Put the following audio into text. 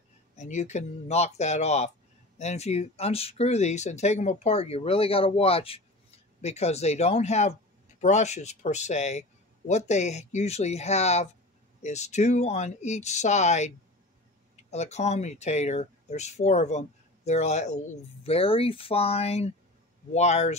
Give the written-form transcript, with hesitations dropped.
And you can knock that off. And if you unscrew these and take them apart, you really got to watch because they don't have brushes per se. What they usually have is two on each side of the commutator. There's four of them. They're like very fine wires.